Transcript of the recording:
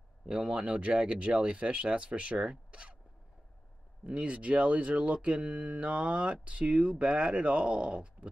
You don't want no jagged jellyfish, that's for sure. And these jellies are looking not too bad at all.